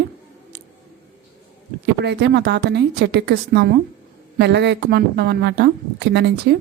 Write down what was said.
ఇప్పుడైతే మా తాతని చెట్టు ఎక్కిస్తున్నాము, మెల్లగా ఎక్కుమంటున్నాం అనమాట కింద నుంచి.